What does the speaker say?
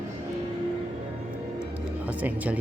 ลอสแองเจ